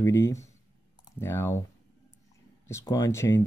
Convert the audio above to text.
Now just go and change.